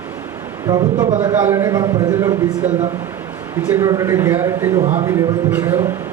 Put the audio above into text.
ప్రభుత్వ పథకాలని మనం ప్రజల్లోకి తీసుకెళ్దాం. ఇచ్చేటటువంటి గ్యారంటీలు, హామీలు ఏవైతే ఉన్నాయో.